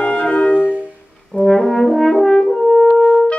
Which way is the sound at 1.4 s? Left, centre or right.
Centre.